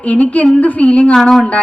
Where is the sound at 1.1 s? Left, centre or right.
Centre.